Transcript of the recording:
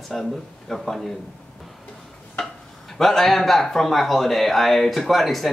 Sad look upon you. But I am back from my holiday. I took quite an extended